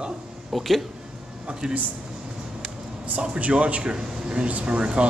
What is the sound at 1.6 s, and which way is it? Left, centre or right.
Speech, right.